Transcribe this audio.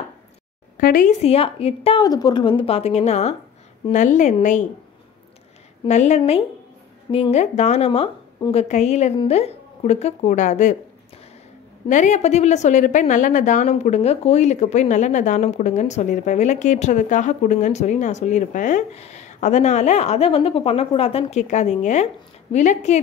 கடைசியாக எட்டாவது பொருள் வந்து பார்த்திங்கன்னா நல்லெண்ணெய். நல்லெண்ணெய் நீங்கள் தானமாக உங்கள் கையிலிருந்து கொடுக்கக்கூடாது. நிறைய பதிவில் சொல்லியிருப்பேன், நல்லெண்ணெய் தானம் கொடுங்க, கோயிலுக்கு போய் நல்லெண்ணெய் தானம் கொடுங்கன்னு சொல்லியிருப்பேன், விளக்கேற்றதுக்காக கொடுங்கன்னு சொல்லி நான் சொல்லியிருப்பேன். அதனால் அதை வந்து இப்போ பண்ணக்கூடாதான்னு கேட்காதீங்க. விளக்கே.